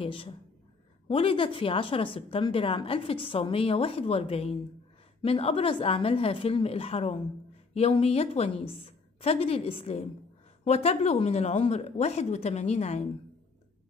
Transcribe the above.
عكاشة. ولدت في 10 سبتمبر عام 1941. من أبرز أعمالها فيلم الحرام، يوميات ونيس، فجر الإسلام، وتبلغ من العمر 81 عام.